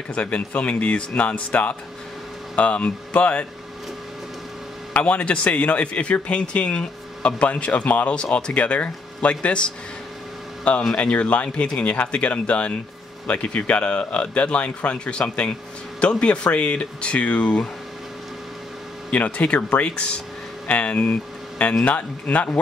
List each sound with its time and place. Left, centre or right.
0.1 s speech: left
5.0 s speech: left
8.1 s speech: left
10.7 s speech: left
19.1 s speech: left